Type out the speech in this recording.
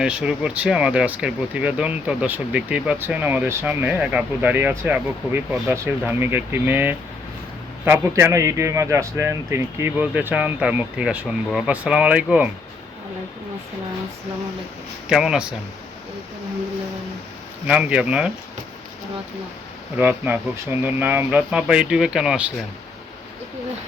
শুরু করছি আমাদের আজকের প্রতিবেদন। তো দর্শক দেখতেই পাচ্ছেন আমাদের সামনে এক আপু দাঁড়িয়ে আছে। আপু খুবই পদ্মাশীল ধার্মিক একটি মেয়ে। তা আপু কেন ইউটিউবের মাঝে আসলেন, তিনি কি বলতে চান তার মুখ থেকে শুনবো। আপু আসসালামু আলাইকুম। ওয়ালাইকুম আসসালাম। আসসালামু আলাইকুম। কেমন আছেন? এই তো আলহামদুলিল্লাহ ভালো। নাম কি আপনার? রত্না। রত্না, খুব সুন্দর নাম। রত্না আপা ইউটিউবে কেন আসলেন? ইউটিউবে।